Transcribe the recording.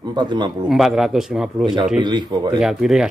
450. 450. Tinggal pilih pokoknya. Tinggal pilih.